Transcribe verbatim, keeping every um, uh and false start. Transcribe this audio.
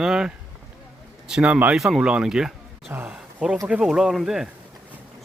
오늘 지난 마이산 올라가는 길. 자, 걸어서 계속 올라가는데.